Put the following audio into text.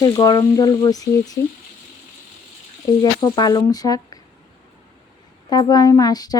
গরম জল বসিয়েছি। এই দেখো পালং শাক। তারপর আমি মাছটা।